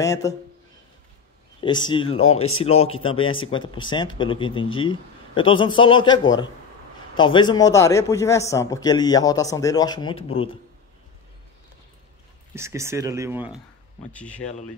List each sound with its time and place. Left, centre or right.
0.0 s speech: centre
1.6 s speech: centre
2.3 s speech: left
2.6 s speech: centre
12.5 s speech: centre